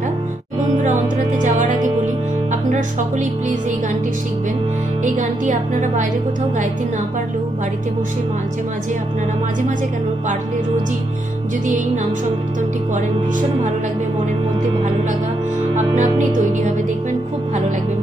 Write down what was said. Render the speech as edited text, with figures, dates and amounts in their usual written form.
বন্ধুরা, অন্তরাতে যাওয়ার আগে বলি, আপনারা সকলেই প্লিজ এই গানটি শিখবেন। এই গানটি আপনারা বাইরে কোথাও গাইতে না পারলেও বাড়িতে বসে মাঝে মাঝে আপনারা মাঝে মাঝে কেন পারলে রোজই যদি এই নাম সংকীর্তনটি করেন, ভীষণ ভালো লাগবে। মনের মধ্যে ভালো লাগা আপনা আপনি তৈরি হবে, দেখবেন খুব ভালো লাগবে।